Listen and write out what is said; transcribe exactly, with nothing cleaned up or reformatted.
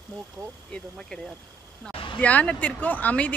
மூக்கோ எதுவுமே கிடையாது. தியானத்திற்கும் அமைதி.